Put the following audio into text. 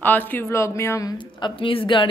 आज के व्लॉग में हम अपनी इस गाड़ी।